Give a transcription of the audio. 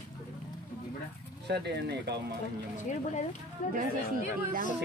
Sa diin na ikaw mga inyo mga Siguro bulalo. Doon sa city lang.